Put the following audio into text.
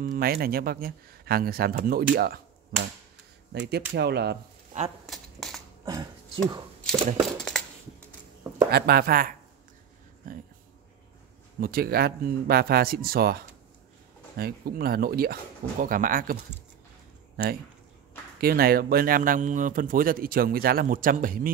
Máy này nhé bác nhé, hàng sản phẩm nội địa. Vâng. Đây tiếp theo là át đây, át 3 pha. Đấy. Một chiếc át 3 pha xịn sò. Đấy, cũng là nội địa, cũng có cả mã cơ. Đấy. Cái này bên em đang phân phối ra thị trường với giá là 170.